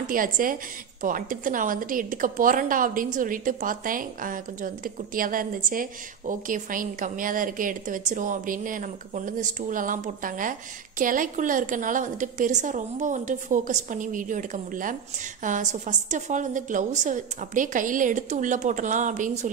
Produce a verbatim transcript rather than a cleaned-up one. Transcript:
மாட்டியாச்சு. இப்போது அடுத்து நான் வந்துட்டு எடுக்க போகிறேன்டா அப்படின்னு சொல்லிட்டு பார்த்தேன். கொஞ்சம் வந்துட்டு குட்டியாக தான் இருந்துச்சு. ஓகே ஃபைன், கம்மியாக தான் இருக்குது, எடுத்து வச்சிருவோம் அப்படின்னு நமக்கு கொண்டு வந்து ஸ்டூலெல்லாம் போட்டாங்க. கிளைக்குள்ளே இருக்கனால வந்துட்டு பெருசாக ரொம்ப வந்துட்டு ஃபோக்கஸ் பண்ணி வீடியோ எடுக்க முடியல. So first of all வந்து க்ளவுஸை அப்படியே கையில் எடுத்து உள்ளே போட்டுடலாம் அப்படின்னு சொல்லி.